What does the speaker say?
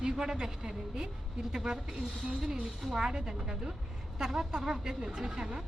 ఇవి కూడా బెస్టేనండి. ఇంతకుముందు నేను ఎక్కువ వాడేదాన్ని కాదు, తర్వాత నేను చూశాను.